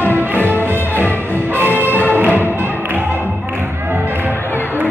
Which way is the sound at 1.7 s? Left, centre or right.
Left.